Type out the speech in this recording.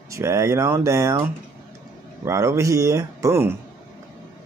Drag it on down. Right over here. Boom.